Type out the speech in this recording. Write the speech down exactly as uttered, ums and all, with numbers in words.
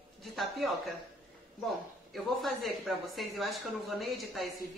De tapioca. Bom, eu vou fazer aqui pra vocês, eu acho que eu não vou nem editar esse vídeo.